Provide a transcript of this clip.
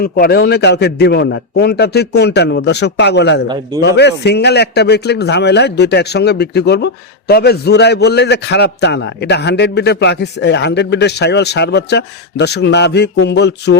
করেও না, কাউকে দিব না। কোনটা তুই কোনটা নেবো, দর্শক পাগল হয়ে যাবে। তবে সিঙ্গেল একটা বেচলে একটু ঝামেলা হয়, দুইটা একসঙ্গে বিক্রি করব। তবে জোড়ায় বললে যে খারাপ তা না, এটা 100 বিটের 100 বিটের সাইওয়াল সার বাচ্চা। দর্শক নাভি কুম্বল চোখ।